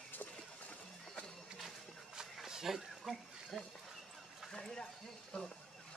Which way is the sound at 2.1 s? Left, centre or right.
Centre.